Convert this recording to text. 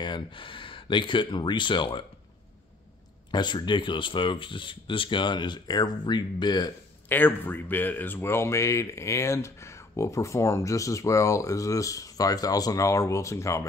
And they couldn't resell it. That's ridiculous, folks. This gun is every bit as well made and will perform just as well as this $5,000 Wilson Combat.